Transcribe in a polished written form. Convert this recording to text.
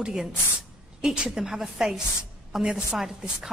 Audience. Each of them have a face on the other side of this.